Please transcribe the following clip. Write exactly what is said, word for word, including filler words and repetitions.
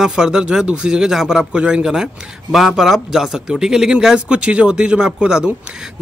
Further जो है दूसरी जगह जहाँ पर आपको ज्वाइन करना है वहाँ पर आप जा सकते हो, ठीक है। लेकिन गाइस कुछ चीज़ें होती है जो मैं आपको बता दूँ।